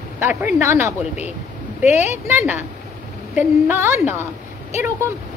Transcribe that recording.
তারপর নানা বলবে, বে নানা, না না, এরকম।